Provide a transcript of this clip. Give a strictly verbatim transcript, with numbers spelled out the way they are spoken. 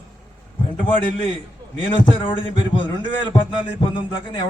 వెంటబాడు వెళ్ళి నేను వస్తే రౌడీజం పెరిగిపోదు. రెండు వేల పద్నాలుగు నుంచి పంతొమ్మిది దాకా నేను.